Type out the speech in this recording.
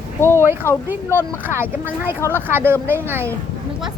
โอ้ยเขาดิ้นรนมาขายจะมันให้เขาราคาเดิมได้ไง นึกว่า